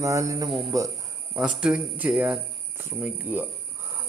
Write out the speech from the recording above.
4-ന് മുമ്പ് മസ്റ്ററിംഗ് ചെയ്യാൻ ശ്രമിക്കുക.